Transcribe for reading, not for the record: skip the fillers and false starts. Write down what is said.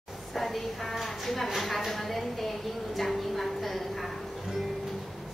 สวัสดีค่ะ ชื่อแบบนะคะจะมาเล่นเพลงยิ่งรู้จักยิ่งรักเธอค่ะ